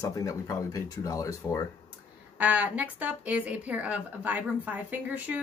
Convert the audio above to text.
Something that we probably paid $2 for. Next up is a pair of Vibram 5-finger shoes.